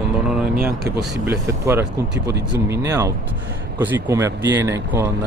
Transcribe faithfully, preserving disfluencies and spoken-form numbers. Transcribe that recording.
Non è neanche possibile effettuare alcun tipo di zoom in e out, così come avviene con.